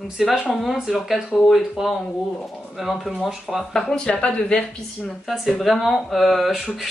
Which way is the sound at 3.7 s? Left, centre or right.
Centre.